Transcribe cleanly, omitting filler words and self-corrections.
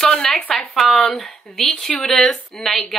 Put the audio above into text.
So next I found the cutest nightgown.